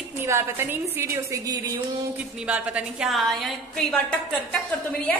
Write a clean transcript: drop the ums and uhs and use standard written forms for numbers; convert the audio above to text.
कितनी बार पता नहीं इन सीढ़ियों से गिरी हूँ, कितनी बार पता नहीं क्या, या कई बार टक्कर टक्कर तो मेरी।